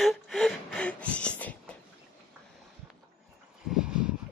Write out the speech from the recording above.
She said.